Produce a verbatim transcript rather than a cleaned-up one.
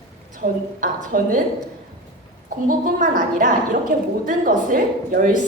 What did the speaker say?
전, 아, 저는 공부뿐만 아니라 이렇게 모든 것을 열심히